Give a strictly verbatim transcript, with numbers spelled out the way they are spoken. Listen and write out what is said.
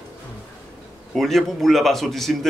Au lieu pour boule la pas sorti, si m'te.